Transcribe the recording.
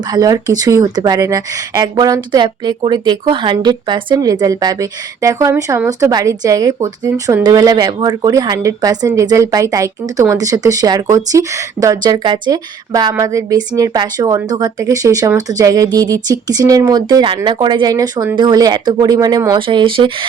ভালো আর কিছুই হতে পারে না। একবার অন্তত অ্যাপ্লাই করে দেখো, 100% রেজাল্ট পাবে। দেখো, আমি সমস্ত বাড়ির জায়গায় প্রতিদিন সন্ধ্যেবেলা ব্যবহার করি, 100% রেজাল্ট পাই, তাই কিন্তু তোমাদের সাথে শেয়ার করছি। দরজার কাছে বা আমাদের বেসিনের পাশেও অন্ধকার থাকে, সেই সমস্ত জায়গায় দিয়ে দিচ্ছি। কিচেনের মধ্যে রান্না করা যায় না সন্ধে হলে, এত পরিমাণে মশা এসে।